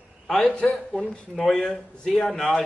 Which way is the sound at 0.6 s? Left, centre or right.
Centre.